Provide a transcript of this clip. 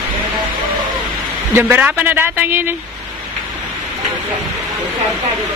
Jam berapa na datang ini?